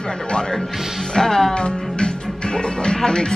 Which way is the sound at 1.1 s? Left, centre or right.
Centre.